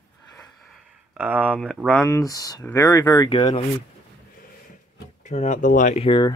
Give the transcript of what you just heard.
It runs very, very good. Let me turn out the light here.